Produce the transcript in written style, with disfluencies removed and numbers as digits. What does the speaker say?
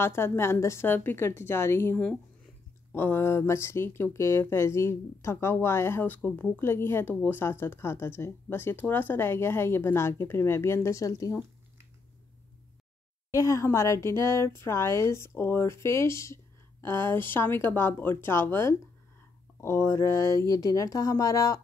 साथ साथ मैं अंदर सर्व भी करती जा रही हूँ और मछली, क्योंकि फैज़ी थका हुआ आया है, उसको भूख लगी है, तो वो साथ साथ खाता जाए। बस ये थोड़ा सा रह गया है, ये बना के फिर मैं भी अंदर चलती हूँ। ये है हमारा डिनर, फ्राइज़ और फ़िश, शामी कबाब और चावल, और ये डिनर था हमारा।